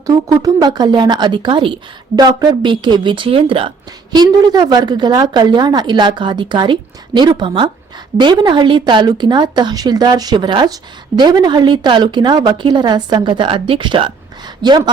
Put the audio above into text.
ಕುಟುಂಬ ಕಲ್ಯಾಣ ಅಧಿಕಾರಿ doctor BK Vijayendra, ಹಿಂದುಳಿದ ವರ್ಗಗಳ ಕಲ್ಯಾಣ ಇಲಾಖಾಧಿಕಾರಿ ನಿರುಪಮ, ದೇವನಹಳ್ಳಿ ತಾಲೂಕಿನ ತಹಶೀಲ್ದಾರ್ ಶಿವರಾಜ್, ದೇವನಹಳ್ಳಿ ತಾಲೂಕಿನ ವಕೀಲರ ಸಂಘದ ಅಧ್ಯಕ್ಷ ಎಂ.